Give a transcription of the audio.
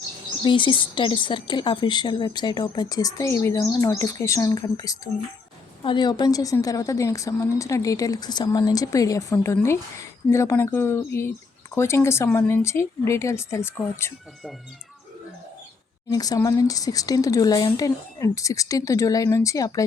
BC Study Circle official website open చేస్తే ఈ విధంగా నోటిఫికేషన్ కనిపిస్తుంది. అది ఓపెన్ చేసిన తర్వాత దీనికి సంబంధించిన డీటెయిల్స్కి సంబంధించి పీడిఎఫ్ ఉంటుంది. ఇందులో మనకు ఈ కోచింగ్కి సంబంధించి డీటెయిల్స్ తెలుసుకోవచ్చు. దీనికి సంబంధించి 16th July, అంటే 16th July నుంచి అప్లై.